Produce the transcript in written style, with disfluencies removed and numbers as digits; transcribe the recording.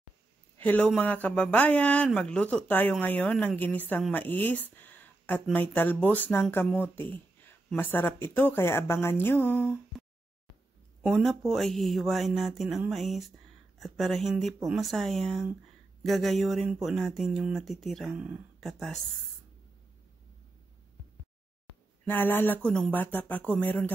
Hello mga kababayan! Magluto tayo ngayon ng ginisang mais at may talbos ng kamote. Masarap ito kaya abangan nyo! Una po ay hihiwain natin ang mais at para hindi po masayang, gagayurin po natin yung natitirang katas. Naalala ko nung bata pa ako, meron